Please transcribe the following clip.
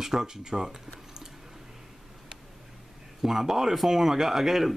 Construction truck. When I bought it for him, I got it.